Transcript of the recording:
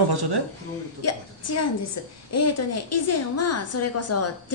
場所で？いや、違うんです。以前はそれこそ。